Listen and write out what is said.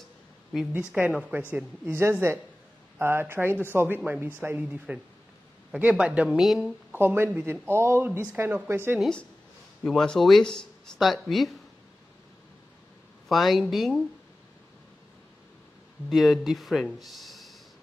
With this kind of question. It's just that trying to solve it might be slightly different. Okay, but the main common between all this kind of question is you must always start with finding the difference.